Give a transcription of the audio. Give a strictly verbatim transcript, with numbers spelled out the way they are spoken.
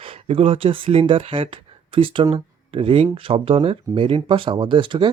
এগুলো হচ্ছে cylinder head, piston ring, সব ধরনের মেরিন পার্টস আমাদের স্টকে।